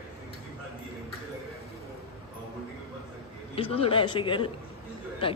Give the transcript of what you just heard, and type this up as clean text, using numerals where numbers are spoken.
इसको थोड़ा ऐसे कर।